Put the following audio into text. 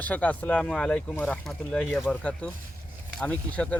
দর্শক, আসসালামু আলাইকুম রহমতুল্লাহি বরকাতু। আমি কৃষকের।